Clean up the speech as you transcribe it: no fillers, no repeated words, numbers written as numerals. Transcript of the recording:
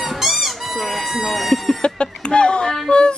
Sorry, that's noise.